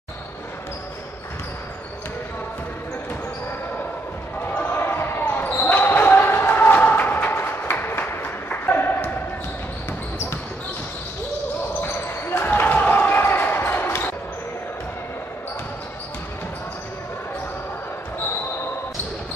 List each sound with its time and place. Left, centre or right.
4.4 s basketball bounce: left
11.8 s basketball bounce: left
12.4 s basketball bounce: left